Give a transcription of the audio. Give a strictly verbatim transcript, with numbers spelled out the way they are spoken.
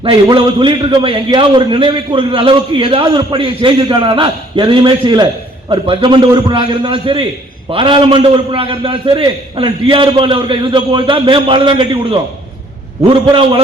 நான் இவ்வளவு சொல்லிட்டு இருக்கோம், எங்கேயாவது ஒரு நினைவை கூறுகிற அளவுக்கு ஏதாவது ஒரு பணியை செஞ்சிருக்கானா? எதையுமே செய்யல. அவர் சட்டமன்ற உறுப்பினராக இருந்தாலும் சரி, பாராளுமன்ற உறுப்பினராக இருந்தாலும் சரி, ஆனால் டி ஆர் பாலு அவர்கள் இருந்த போது தான் மேம்பாலம் தான் கட்டி கொடுத்தோம். ஊர் பூரா.